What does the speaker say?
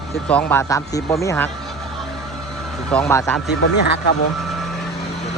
12 บาท 30บ่มีหัก 12 บาท 30บ่มีหักครับผม